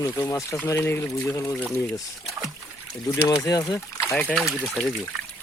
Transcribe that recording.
তো মাছ টাছ মারিয়ে নিয়ে গেলে বুঝে ফেলবো যে নিয়ে গেছে। দুটো মাছই আছে, খাই টাই দুটো ছেড়ে দিও।